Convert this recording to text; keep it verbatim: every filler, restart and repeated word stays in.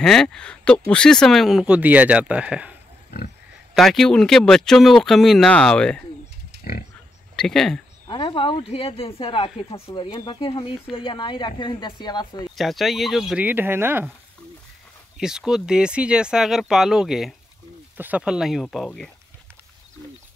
हैं तो उसी समय उनको दिया जाता है ताकि उनके बच्चों में वो कमी ना आवे। ठीक है। अरे बाबू ढेर दिन से राखी था सुअरियन, बाकी हम ई सुअरिया नहीं रखे रहे दसियावा सुअरिया। चाचा ये जो ब्रीड है ना, इसको देसी जैसा अगर पालोगे तो सफल नहीं हो पाओगे।